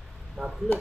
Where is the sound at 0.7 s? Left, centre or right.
Left.